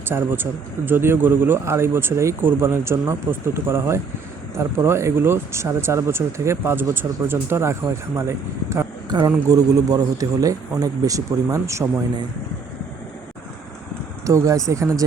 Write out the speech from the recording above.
4 বছর। যদিও গরুগুলো 2.5 বছরেই কোরবানির জন্য প্রস্তুত করা হয়, তারপরও এগুলো 4.5 বছর থেকে 5 বছর পর্যন্ত রাখা হয় খামারে, কারণ গরুগুলো বড় হতে হলে অনেক বেশি পরিমাণ সময় নেয়। তো গাইস, এখানে যে